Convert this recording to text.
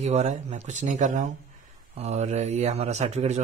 ही हो रहा है, मैं कुछ नहीं कर रहा हूँ। और ये हमारा सर्टिफिकेट जो।